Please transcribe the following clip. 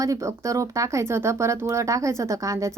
मध्ये फक्त रोप टाकायचं होतं, परत उळं टाकायचं होतं कांद्याचं.